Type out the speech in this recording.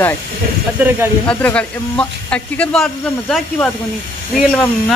अदरक वाली है ना? अदरक वाली। हकीकत बात तो मजाक की बात कोनी, रियल में।